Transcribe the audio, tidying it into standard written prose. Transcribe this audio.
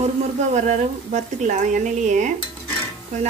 மொறுமொறுப்பாக வர்ற வறுத்துக்கலாம் எண்ணெயிலேயே. கொஞ்ச.